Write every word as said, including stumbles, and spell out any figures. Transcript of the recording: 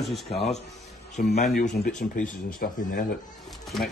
His cars, some manuals and bits and pieces and stuff in there. Look, some